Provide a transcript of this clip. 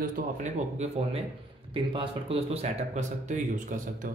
दोस्तों अपने पोको के फ़ोन में पिन पासवर्ड को दोस्तों सेटअप कर सकते हो, यूज़ कर सकते हो।